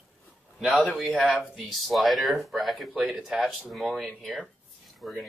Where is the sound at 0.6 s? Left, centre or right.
Centre.